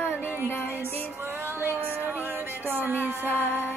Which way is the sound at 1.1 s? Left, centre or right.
Right.